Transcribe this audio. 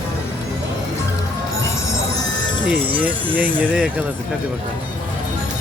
İyi, yenge de yakaladık. Hadi bakalım.